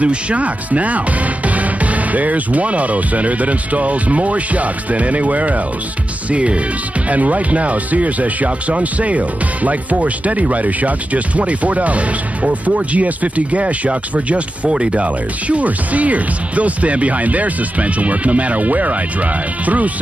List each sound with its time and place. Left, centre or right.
0.0 s speech: right